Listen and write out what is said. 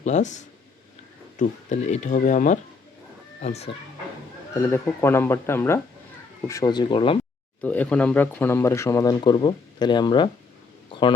Plus 2। তাহলে এটা হবে আমার আনসার। তাহলে দেখো, ক নাম্বারটা আমরা খুব সহজে করলাম। তো এখন আমরা খ নাম্বারের সমাধান করব। তাহলে আমরা খ।